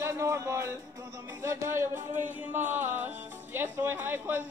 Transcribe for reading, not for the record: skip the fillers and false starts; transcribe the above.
Normal. Más. Y estoy high.